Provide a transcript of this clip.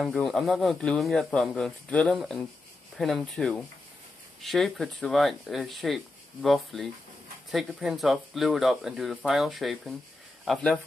I'm not going to glue them yet, but I'm going to drill them and pin them too. Shape it to the right shape roughly. Take the pins off, glue it up, and do the final shaping. I've left